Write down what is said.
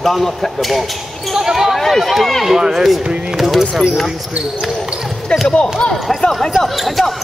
Down, not tap the ball. Hey, screening, Wow, that's screening. Moving screen. Moving screen. That's the ball. Hands up, hands up, hands up.